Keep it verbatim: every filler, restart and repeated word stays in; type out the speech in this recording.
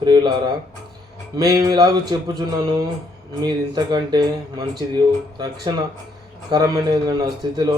ప్రియులారా, మేము ఇలాగు చెప్పుచున్నను మీరు ఇంతకంటే మంచిదియు రక్షణకరమైనదైన స్థితిలో.